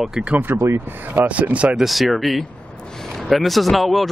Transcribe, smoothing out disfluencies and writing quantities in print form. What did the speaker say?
Could comfortably sit inside this CR-V. And this is an all-wheel